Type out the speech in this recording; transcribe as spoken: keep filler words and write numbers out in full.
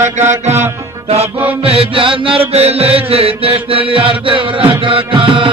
کاکا تابو می بیا نر بیلې چې تشتل یار دې ورکا۔